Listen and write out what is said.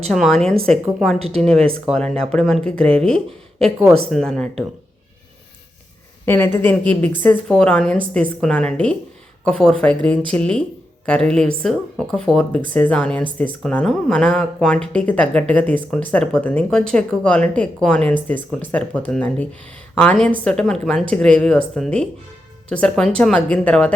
కొంచెం ఆనియన్స్ ఎక్కువ క్వాంటిటీనే వేసుకోవాలండి, అప్పుడే మనకి గ్రేవీ ఎక్కువ వస్తుంది అన్నట్టు. నేనైతే దీనికి big size 4 onions తీసుకున్నానండి. ఒక 4-5 green chilli, curry leaves, ఒక 4 big size onions తీసుకున్నాను. మన క్వాంటిటీకి తగ్గట్టుగా తీసుకుంటే సరిపోతుంది. ఇంకొంచెం ఎక్కువ కావాలంటే ఎక్కువ ఆనియన్స్ తీసుకుంటే సరిపోతుందండి. ఆనియన్స్ తోటి మనకి మంచి గ్రేవీ వస్తుంది. చూసారు, కొంచెం మగ్గిన తర్వాత.